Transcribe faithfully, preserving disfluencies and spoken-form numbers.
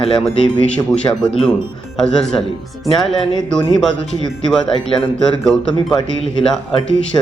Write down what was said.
न्यायालयामध्ये वेशभूषा बदलून हजर झाली. न्यायालयाने दोन्ही बाजूचे युक्तिवाद ऐकल्यानंतर गौतमी पाटील हिला अटी.